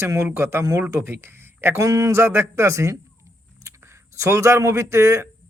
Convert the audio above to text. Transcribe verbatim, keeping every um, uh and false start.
মূল কথা, মূল টপিক। এখন যা দেখতে আছি, সোলজার মুভিতে।